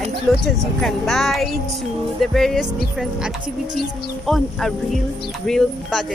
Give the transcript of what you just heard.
And floaters you can buy to the various different activities on a real, real budget.